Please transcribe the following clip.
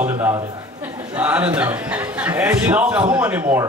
About it. I don't know. It's not cool anymore.